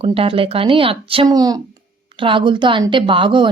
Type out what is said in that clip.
కుంటారులే కానీ అచ్చము రాగులతో అంటే బాగోవండి.